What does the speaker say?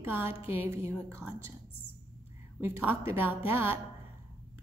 God gave you a conscience? We've talked about that.